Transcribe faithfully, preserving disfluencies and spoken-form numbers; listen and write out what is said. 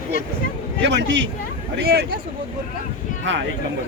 ये बंटी, अरे. ये क्या सुबोध बोरकर? हा, एक नंबर.